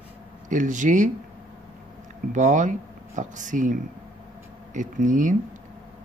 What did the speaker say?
ال J pi تقسيم 2.